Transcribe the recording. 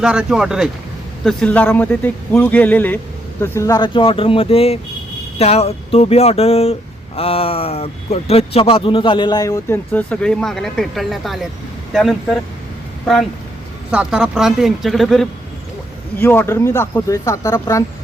तहसीलदाराची order आहे. तहसीलदारामध्ये ते कुळ गेलेले. तहसीलदाराच्या ऑर्डरमध्ये तो बी ऑर्डर ट्रस्टच्या बाजूनं झालेला आहे व त्यांचं सगळे मागण्या फेटाळण्यात आल्या. त्यानंतर प्रांत, सातारा प्रांत यांच्याकडे बी ही ऑर्डर मी दाखवतोय. सातारा प्रांत.